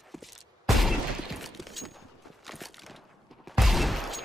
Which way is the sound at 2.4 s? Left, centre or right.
Centre.